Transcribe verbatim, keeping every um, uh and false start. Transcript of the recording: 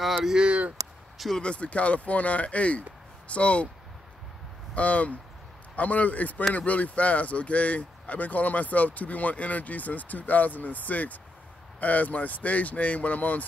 Out here, Chula Vista, California. Hey, so um, I'm gonna explain it really fast, okay? I've been calling myself two B one Energy since two thousand six as my stage name when I'm on.